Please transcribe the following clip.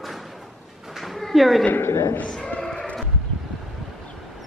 You're ridiculous.